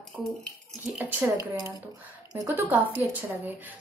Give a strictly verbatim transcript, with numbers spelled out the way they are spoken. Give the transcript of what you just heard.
आपको ये अच्छे लग रहे हैं तो मेरे को तो काफ़ी अच्छे लगे।